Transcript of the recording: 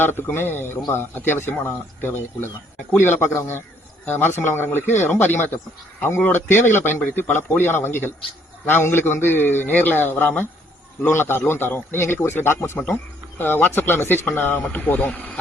எல்லாத்துக்குமே ரொம்ப அத்தியாவசியமான தேவை உள்ளதுதான். கூலி வேலை பார்க்குறவங்க, மாத சம்பளம் வாங்குறவங்களுக்கு ரொம்ப அதிகமாக தேவை. அவங்களோட தேவைகளை பயன்படுத்தி பல போலியான வங்கிகள், நான் உங்களுக்கு வந்து நேரில் வராமல் லோன் தரோம், நீங்கள் எங்களுக்கு ஒரு சில டாக்குமெண்ட்ஸ் மட்டும் வாட்ஸ்அப்பில் மெசேஜ் பண்ணால் மட்டும் போதும்.